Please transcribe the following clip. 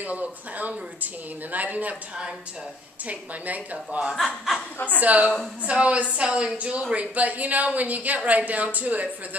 A little clown routine, and I didn't have time to take my makeup off. So I was selling jewelry. But you know, when you get right down to it, for